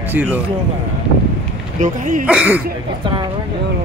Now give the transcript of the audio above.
Lho. Lho kae.